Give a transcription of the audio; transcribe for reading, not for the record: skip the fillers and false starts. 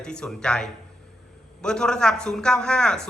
ที่สนใจ เบอร์โทรศัพท์ 095